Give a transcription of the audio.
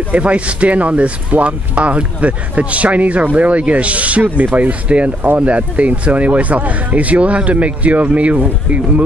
If I stand on this block, the Chinese are literally gonna shoot me if I stand on that thing. So anyways, you'll have to make do of me.